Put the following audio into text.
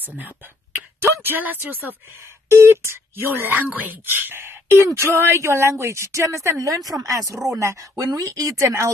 Up. Don't jealous yourself. Eat your language. Enjoy your language. Do you understand? Learn from us, Rona. When we eat and our